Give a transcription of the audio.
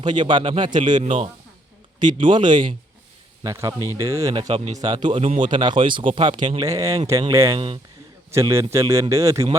พยาบาลอำนาจเจริญเนาะ ติดรั้วเลย นะครับนี่เด้อนะครับนี่สาธุอนุโมทนาขอให้สุขภาพแข็งแรงแข็งแรง เจริญเจริญเด้อถึง